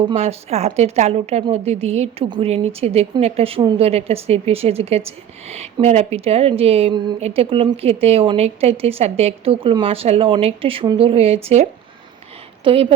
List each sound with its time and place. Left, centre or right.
0.0 s speech: right